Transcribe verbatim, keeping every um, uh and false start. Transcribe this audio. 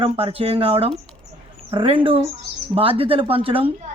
పరిచయం కావడం, రెండు బాధ్యతలు పంచడం.